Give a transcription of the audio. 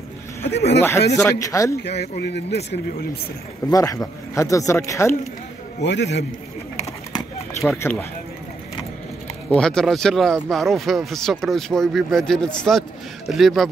واحد زرق كحل. كيعيطوا لنا الناس كنبيعوا لهم السلعة. مرحبا. هذا زرق كحل وهذا ذهب. تبارك الله. وهذا الراجل معروف في السوق الأسبوعي بمدينة سطات اللي ما.